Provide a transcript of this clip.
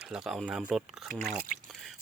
แล้วก็เอาน้ำรดข้างนอก